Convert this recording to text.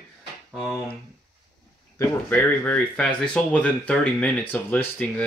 They were very, very fast. They sold within 30 minutes of listing.